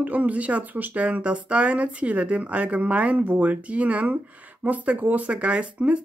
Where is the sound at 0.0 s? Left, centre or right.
Right.